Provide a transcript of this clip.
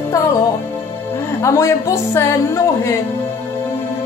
Stalo a moje bosé nohy.